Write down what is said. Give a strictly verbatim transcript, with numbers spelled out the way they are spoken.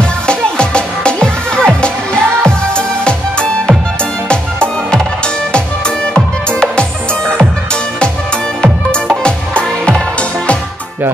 Rồi.